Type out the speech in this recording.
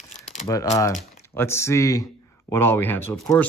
But let's see what all we have. So of course,